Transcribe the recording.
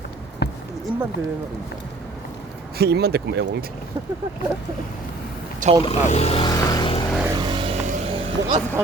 입만 들면 입만 대고 애 먹는데. 차 온다. 아, 뭐 가스.